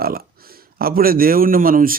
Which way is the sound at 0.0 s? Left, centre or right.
Right.